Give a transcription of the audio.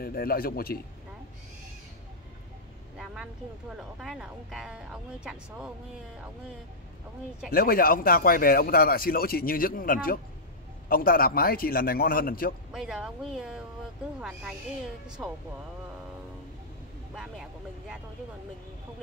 Để lợi dụng của chị. Đấy. Làm ăn khi mà thua lỗ cái là ông ấy chặn số, ông ấy chạy. Nếu bây giờ ông ta quay về, ông ta lại xin lỗi chị như những lần trước. Ông ta đạp máy chị lần này ngon hơn lần trước. Bây giờ ông ấy cứ hoàn thành cái sổ của ba mẹ của mình ra thôi, chứ còn mình không.